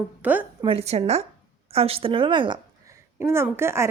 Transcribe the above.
ഉപ്പ്, വെളിച്ചെണ്ണ, ആവശ്യത്തിനുള്ള വെള്ളം. ഇനി നമുക്ക്